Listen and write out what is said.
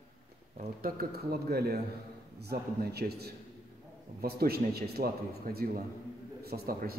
Так как Латгалия, западная часть, восточная часть Латвии входила в состав Российской